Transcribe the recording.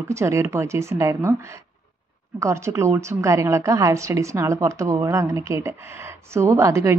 ചെറിയൊരു പർച്ചേസ് ഉണ്ടായിരുന്നു, കുറച്ച് ക്ലോത്ത്സും കാര്യങ്ങളൊക്കെ. ഹയർ സ്റ്റഡീസിന് ആൾ പുറത്ത് പോവുകയാണ്, അങ്ങനെയൊക്കെ ആയിട്ട്. സോ അത് കഴിഞ്ഞ്.